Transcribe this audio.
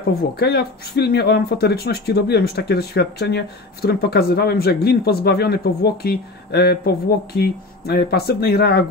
Powłokę. Ja w filmie o amfoteryczności robiłem już takie doświadczenie, w którym pokazywałem, że glin pozbawiony powłoki pasywnej